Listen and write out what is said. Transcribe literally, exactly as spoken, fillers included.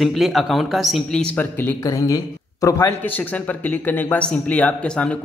Simply account का simply इस पर क्लिक करेंगे। प्रोफाइल के सेक्शन पर क्लिक करने के बाद सिंपली आपके सामने।